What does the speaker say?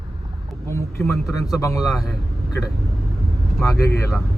उपमुख्यमंत्र्यांचा बंगला आहे इकडे मागे गेला.